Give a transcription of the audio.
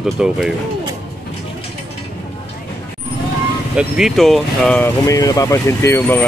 To Tokyo. At dito, kung may napapansin kayo mga